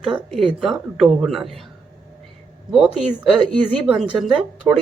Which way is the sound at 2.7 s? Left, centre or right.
Centre.